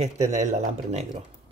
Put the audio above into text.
Este es el alambre negro.